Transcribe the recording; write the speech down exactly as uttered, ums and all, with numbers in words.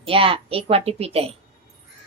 या एक वाटी पीठ आहे.